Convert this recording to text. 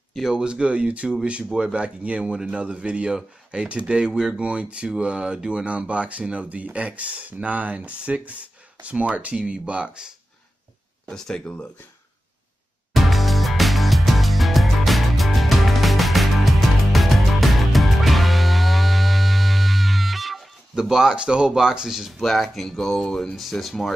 Yo, what's good, YouTube? It's your boy back again with another video. Hey, today we're going to do an unboxing of the X96 Smart TV box. Let's take a look. The whole box is just black and gold and says Smart.